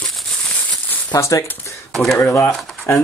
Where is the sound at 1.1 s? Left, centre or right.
Left.